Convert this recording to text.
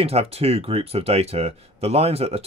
To have two groups of data. The lines at the